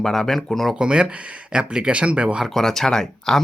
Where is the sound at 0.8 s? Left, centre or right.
Right.